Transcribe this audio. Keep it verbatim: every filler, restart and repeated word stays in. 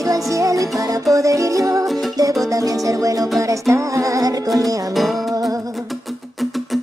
Al cielo y para poder ir yo, debo también ser bueno para estar con mi amor.